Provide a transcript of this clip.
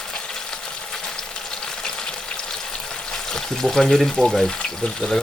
At subukan nyo rin po guys. Ito talaga.